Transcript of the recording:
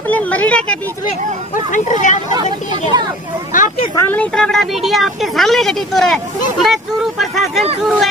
अपने मरीड़ा के बीच में और सेंटर से आपका गया। आपके सामने इतना बड़ा मीडिया आपके सामने घटित हो रहा है। मैं चूरू प्रशासन, चूरू।